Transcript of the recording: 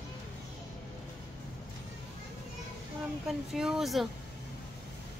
I am confuse.